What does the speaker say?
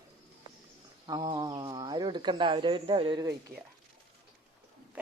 ആ, ആരും എടുക്കണ്ട, അവരവരുടെ അവരവർ കഴിക്കുക.